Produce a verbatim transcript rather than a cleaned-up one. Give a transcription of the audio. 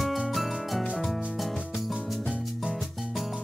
(no speech)